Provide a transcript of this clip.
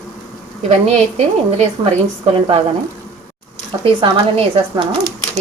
ఇవన్నీ అయితే ఇందులో వేసి మరిగించుకోవాలండి బాగానే. మొత్తం ఈ సామాన్లన్నీ వేసేస్తున్నాను.